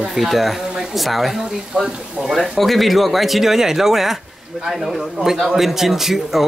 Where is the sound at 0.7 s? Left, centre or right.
Centre.